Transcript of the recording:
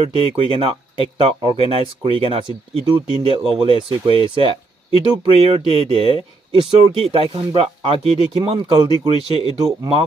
Day koi kena ekta organize kuri kena ase. Etu din te lobole ase koi ase. Etu prayer day te Isor ki tai khan pra age te kiman galti kurise etu maaf.